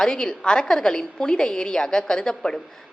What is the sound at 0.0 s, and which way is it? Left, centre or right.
A woman's voice, centre.